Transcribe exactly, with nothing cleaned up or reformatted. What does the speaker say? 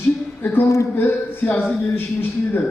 Ekonomik ve siyasi gelişmişliğiyle.